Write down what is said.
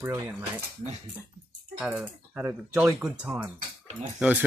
Brilliant, mate. Had a jolly good time. No, it's.